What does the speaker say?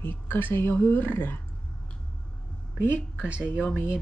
Pikkasen jo hyrrää. Pikkasen jo.